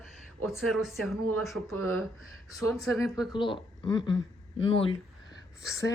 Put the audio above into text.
Оце розтягнула, щоб сонце не пекло. Нуль. Все.